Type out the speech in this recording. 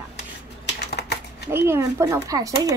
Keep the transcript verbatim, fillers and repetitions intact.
They didn't even put no packs. They just